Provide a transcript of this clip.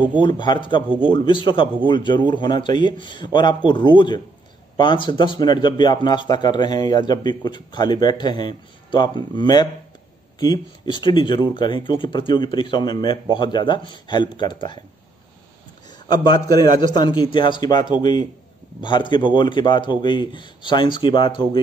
भूगोल, भारत का भूगोल, विश्व का भूगोल जरूर होना चाहिए। और आपको रोज 5 से 10 मिनट जब भी आप नाश्ता कर रहे हैं या जब भी कुछ खाली बैठे हैं तो आप मैप की स्टडी जरूर करें, क्योंकि प्रतियोगी परीक्षाओं में मैप बहुत ज़्यादा हेल्प करता है। अब बात करें राजस्थान के इतिहास की बात हो गई, भारत के भूगोल की बात हो गई, साइंस की बात हो गई।